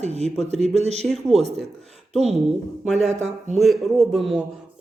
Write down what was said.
Їй потрібен ще й хвостик. Тому, малята, ми робимо.